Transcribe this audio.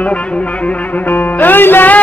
Öyle.